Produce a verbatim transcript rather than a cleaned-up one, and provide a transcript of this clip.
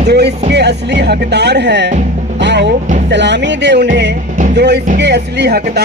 जो इसके असली हकदार हैं, आओ सलामी दे उन्हें जो इसके असली हकदार।